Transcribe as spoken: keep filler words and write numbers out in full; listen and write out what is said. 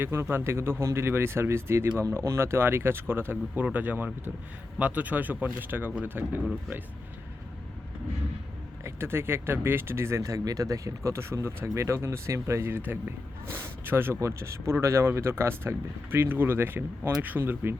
যে কোনো প্রান্তে কিন্তু home delivery service দিয়ে দিব আমরা। ওড়নাতেও আরি কাজ করা থাকবে পুরোটা জামার ভিতরে। মাত্র ছয়শো পঞ্চাশ টাকা করে থাকবে এগুলোর প্রাইস। একটা থেকে একটা বেস্ট ডিজাইন থাকবে। এটা দেখেন কত সুন্দর থাকবে, এটাও কিন্তু সেম প্রাইজেরই থাকবে, ছয়শো পঞ্চাশ। পুরোটা জামার ভিতর কাজ থাকবে। প্রিন্টগুলো দেখেন অনেক সুন্দর প্রিন্ট।